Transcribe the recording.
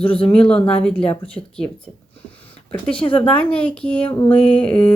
Зрозуміло навіть для початківців. Практичні завдання, які ми